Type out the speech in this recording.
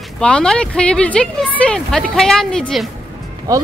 Banu Ali, kayabilecek misin? Hadi kay anneciğim.